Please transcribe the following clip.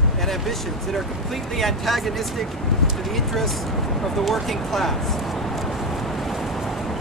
And ambitions that are completely antagonistic to the interests of the working class.